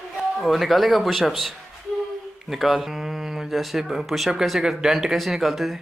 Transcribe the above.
और निकालेगा पुशअप्स? निकाल। जैसे पुशअप कैसे कर, डेंट कैसे निकालते थे?